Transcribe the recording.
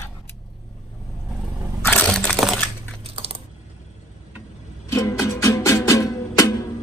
(no speech)